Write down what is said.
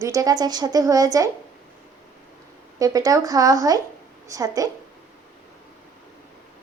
দুইটা কাজ একসাথে হয়ে যায়, পেঁপেটাও খাওয়া হয় সাথে।